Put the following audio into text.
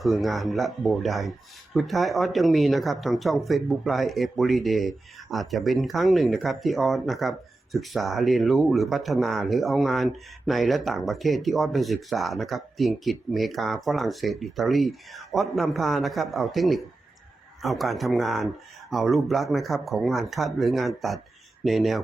คืองานและโบไดสุดท้ายออสยังมีนะครับทางช่อง Facebook Live Everyday อาจจะเป็นครั้งหนึ่งนะครับที่ออสนะครับศึกษาเรียนรู้หรือพัฒนาหรือเอางานในและต่างประเทศที่ออสไปศึกษานะครับที่อังกฤษอเมริกาฝรั่งเศสอิตาลีออสนำพานะครับเอาเทคนิค เอาการทำงาน เอารูปลักษณ์นะครับของงานคัดหรืองานตัดในแนว